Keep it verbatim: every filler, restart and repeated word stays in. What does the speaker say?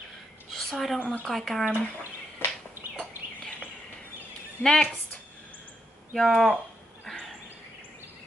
Just so I don't look like I'm dead. Next, y'all.